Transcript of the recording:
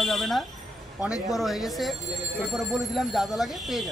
যাবে না, অনেক বড় হয়ে গেছে। এরপরে বলে দিলাম যা যা লাগে পেয়ে যাবে।